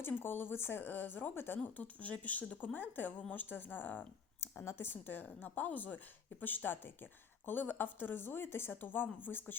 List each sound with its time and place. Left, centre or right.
0.0 s speech: left